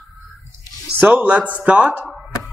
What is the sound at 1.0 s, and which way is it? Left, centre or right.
Speech, right.